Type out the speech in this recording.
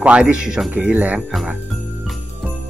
掛喺啲樹上幾靚，係咪？